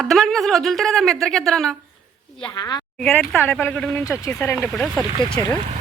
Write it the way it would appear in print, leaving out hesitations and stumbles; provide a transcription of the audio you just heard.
అర్థమంటే అసలు వదులుతలేదమ్మా ఇద్దరికి ఇద్దరను. అయితే తాడేపల్లిగూడెం నుంచి వచ్చేసారండి. ఇప్పుడు సరుకు తెచ్చారు.